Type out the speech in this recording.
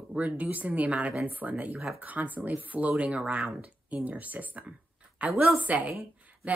reducing the amount of insulin that you have constantly floating around in your system. I will say that